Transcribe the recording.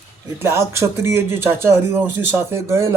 એટલે આ ક્ષત્રિય જે ચાચા હરિવંશની સાથે ગયેલા.